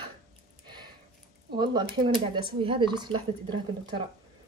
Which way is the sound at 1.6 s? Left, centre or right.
Centre.